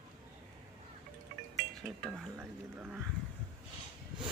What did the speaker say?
শরীরটা ভালো লাগছিল না।